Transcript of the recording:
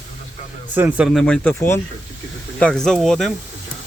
Сенсорний магнітофон. Так, заводимо.